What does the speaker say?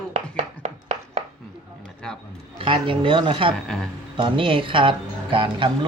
นี่นะครับ ขาดอย่างเดียวนะครับ ต๋อนนี้ขาดก๋านทำล